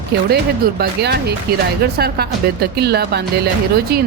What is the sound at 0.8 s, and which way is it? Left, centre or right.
Speech, right.